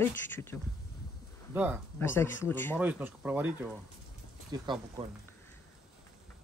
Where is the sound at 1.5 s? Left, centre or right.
Centre.